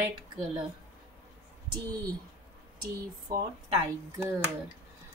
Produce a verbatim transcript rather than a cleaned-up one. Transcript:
Red color. T, T for tiger.